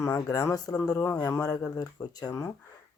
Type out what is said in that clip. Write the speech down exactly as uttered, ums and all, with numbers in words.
మా గ్రామస్తులందరూ ఎంఆర్ఓ గారి దగ్గరికి వచ్చాము.